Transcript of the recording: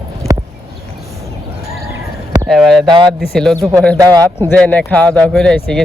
এবারে দাওয়াত দিছিল, দুপুরে দাওয়াত, যে এনে খাওয়া দাওয়া করে আইছি।